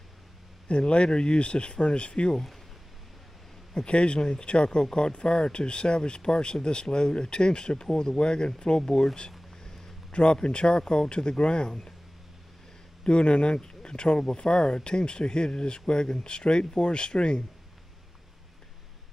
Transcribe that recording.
and later used as furnace fuel. Occasionally, charcoal caught fire. To salvage parts of this load, a teamster pulled the wagon floorboards, dropping charcoal to the ground. During an uncontrollable fire, a teamster headed his wagon straight for a stream.